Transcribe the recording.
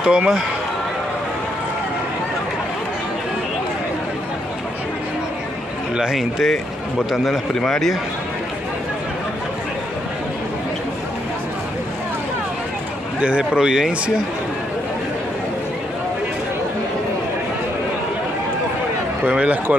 Toma. La gente votando en las primarias. Desde Providencia. Pueden ver las colas.